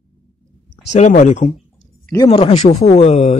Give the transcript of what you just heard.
السلام عليكم. اليوم نروح نشوفوا.